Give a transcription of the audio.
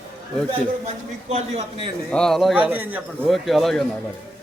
Okay. మంచి మీకు quality వస్తున్నాయండి. అలాగే. క్వాలిటీ ఏం చెప్పండి. ఓకే, అలాగే అన్న, అలాగే.